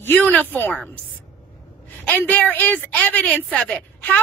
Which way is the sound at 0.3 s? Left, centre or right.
Left.